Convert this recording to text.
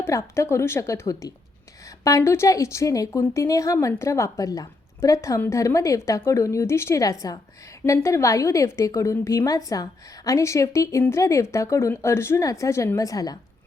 प्राप्त करू शकत होती. पांडूच्या इच्छेने कुंतीने हा मंत्र वापरला. प्रथम धर्मदेवताकडून युधिष्ठिराचा, नंतर वायुदेवतेकडून भीमाचा आणि शेवटी इंद्रदेवताकडून अर्जुनाचा जन्म झाला.